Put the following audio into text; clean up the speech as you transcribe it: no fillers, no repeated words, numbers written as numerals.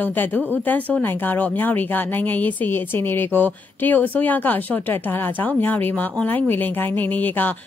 သုံးသပ်သူဦးသန်းစိုးနိုင်ကတော့ မြဝတီကနိုင်ငံရေးစစ်ရေးအခြေအနေတွေကို တရုတ်အစိုးရကလျှော့တွက်ထားတာကြောင့် မြဝတီမှာအွန်လိုင်းငွေလိမ်ဂိုဏ်းနှိမ်နင်းရေးက